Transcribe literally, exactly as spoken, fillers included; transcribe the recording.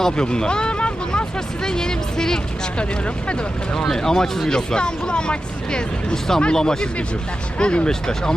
Ne yapıyor bunlar? O zaman bundan sonra size yeni bir seri çıkarıyorum. Hadi bakalım. Ne? Amaçsız vloglar. İstanbul'u amaçsız gezdik. Hadi İstanbul amaçsız bugün geziyoruz. Beşiktaş. Bugün Beşiktaş. Ama